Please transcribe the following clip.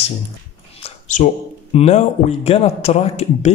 So now we're gonna track.